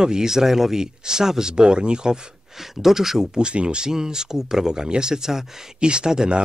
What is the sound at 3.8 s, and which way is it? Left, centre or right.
Speech, right.